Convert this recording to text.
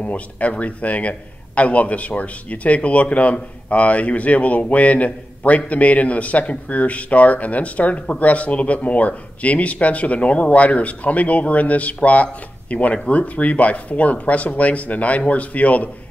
Almost everything. I love this horse. You take a look at him. He was able to win, break the maiden in the second career start, and then started to progress a little bit more. Jamie Spencer, the normal rider, is coming over in this spot. He won a Group 3 by 4 impressive lengths in a 9-horse field.